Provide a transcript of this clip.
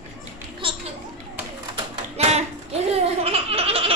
Nah.